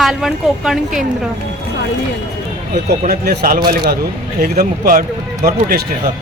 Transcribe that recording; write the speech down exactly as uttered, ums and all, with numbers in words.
मालवण कोकण केंद्र. कोकणातले सालवाले काजू एकदम प- भरपूर टेस्टी असतात.